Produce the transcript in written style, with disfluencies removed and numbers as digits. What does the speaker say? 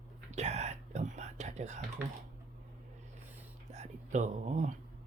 자, 엄마 찾아가고 딸이 또.